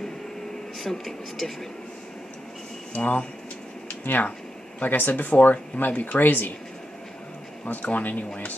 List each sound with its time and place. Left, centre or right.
0.7 s speech: centre
2.9 s speech: left
4.0 s speech: left
7.6 s speech: left